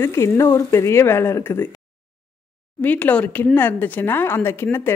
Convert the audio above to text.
இதுக்கு இன்னும் ஒரு பெரிய வேலை இருக்குது. வீட்டில் ஒரு கிண்ணம் இருந்துச்சுன்னா அந்த கிண்ணத்தை